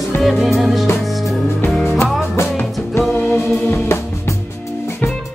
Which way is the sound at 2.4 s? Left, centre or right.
Left.